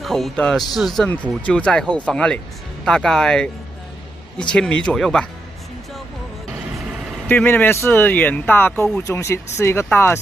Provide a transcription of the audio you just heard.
口的市政府就在后方那里，大概1000米左右吧。对面那边是远大购物中心，是一个大。